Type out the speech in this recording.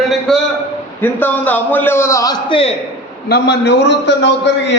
Building ಇಂಥ ಒಂದು ಅಮೂಲ್ಯವಾದ ಆಸ್ತಿ ನಮ್ಮ ನಿವೃತ್ತ ನೌಕರಿಗೆ.